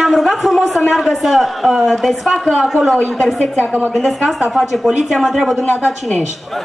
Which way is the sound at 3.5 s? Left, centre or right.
Left.